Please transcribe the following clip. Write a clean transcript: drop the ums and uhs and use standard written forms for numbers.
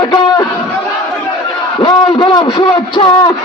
লাল গোলাপ শুভেচ্ছা।